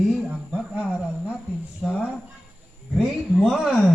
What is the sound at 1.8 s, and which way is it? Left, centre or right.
Speech, centre.